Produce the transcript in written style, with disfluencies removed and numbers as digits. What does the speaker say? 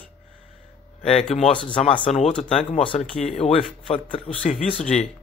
Que mostra desamassando outro tanque, mostrando que o serviço de